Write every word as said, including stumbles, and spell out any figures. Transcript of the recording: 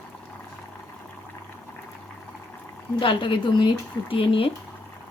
ডালটাকে দু মিনিট ফুটিয়ে নিয়ে।